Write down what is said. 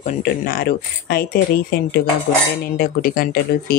ఉంటున్నారు. అయితే రీసెంట్గా గుండె నిండా గుడిగంటలు.